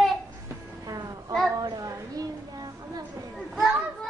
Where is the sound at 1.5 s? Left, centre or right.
Right.